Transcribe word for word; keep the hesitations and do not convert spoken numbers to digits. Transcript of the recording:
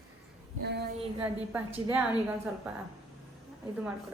ಈಗ ದೀಪ ಹಚ್ಚಿದೆ, ಅವನಿಗೆ ಒಂದು ಸ್ವಲ್ಪ ಇದು ಮಾಡ್ಕೊಡು.